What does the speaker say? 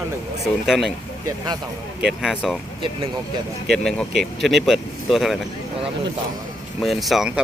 1 091 752 752 7167 7167ชุดนี้เปิดตัวเท่าไหร่นะ ตัวละ12,000 12,000